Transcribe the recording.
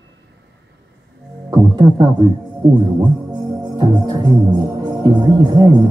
Quand apparut au loin un traîneau et huit rennes.